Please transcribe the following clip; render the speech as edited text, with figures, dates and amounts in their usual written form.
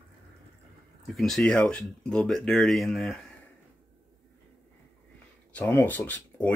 You can see how it's a little bit dirty in there. It almost looks oily.